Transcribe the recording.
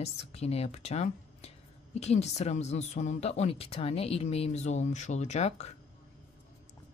Sık iğne yapacağım. İkinci sıramızın sonunda 12 tane ilmeğimiz olmuş olacak.